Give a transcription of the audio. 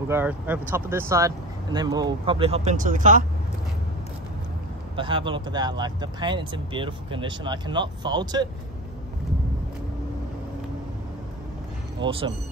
We'll go over top of this side and then we'll probably hop into the car. But have a look at that, like the paint is in beautiful condition. I cannot fault it. Awesome.